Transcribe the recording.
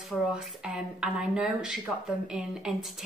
For us, and I know she got them in.